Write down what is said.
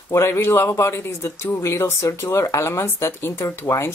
What I really love about it is the two little circular elements that intertwine.